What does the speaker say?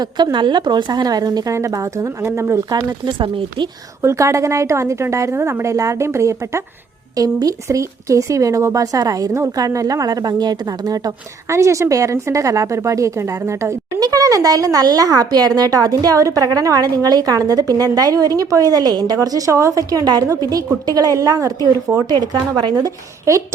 ഒക്കെ നല്ല പ്രോത്സാഹനമായിരുന്നു ഉണ്ണിക്കണ്ണന്റെ ഭാഗത്തു നിന്നും. അങ്ങനെ നമ്മുടെ ഉദ്ഘാടനത്തിന്റെ സമയത്ത് ഉദ്ഘാടകനായിട്ട് വന്നിട്ടുണ്ടായിരുന്നത് നമ്മുടെ എല്ലാവരുടെയും പ്രിയപ്പെട്ട MP Shri KC Venugopal സാറായിരുന്നു. ഉദ്ഘാടനം എല്ലാം വളരെ ഭംഗിയായിട്ട് നടന്നു കേട്ടോ. അതിനുശേഷം പേരൻസിന്റെ കലാപരിപാടിയൊക്കെ ഉണ്ടായിരുന്നു കേട്ടോ. ഉണ്ണിക്കണ്ണൻ എന്തായാലും നല്ല ഹാപ്പി ആയിരുന്നു കേട്ടോ. അതിന്റെ ആ ഒരു പ്രകടനമാണ് നിങ്ങൾ ഈ കാണുന്നത്. പിന്നെ എന്തായാലും ഒരുങ്ങിപ്പോയതല്ലേ, എന്റെ കുറച്ച് ഷോ ഓഫ് ഒക്കെ ഉണ്ടായിരുന്നു. പിന്നെ ഈ കുട്ടികളെല്ലാം നിർത്തി ഒരു ഫോട്ടോ എടുക്കുക എന്ന് പറയുന്നത് ഏറ്റവും